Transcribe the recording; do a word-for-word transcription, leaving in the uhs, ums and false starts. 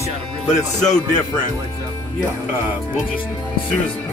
But it's so different. Yeah. Uh, we'll just, as soon as.